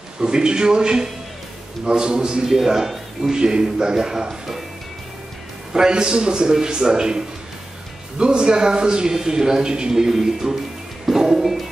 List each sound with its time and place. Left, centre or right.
0.2 s a man's voice: centre
2.4 s speech: centre
5.7 s a man's voice: centre
11.1 s music: centre